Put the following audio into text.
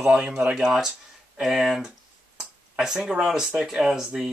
Volume that I got, and I think around as thick as the